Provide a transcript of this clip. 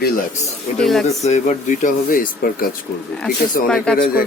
Deluxe, এটার মধ্যে flavour দুইটা হবে, স্পার কাজ করবে, ঠিক আছে? অনেকেরা।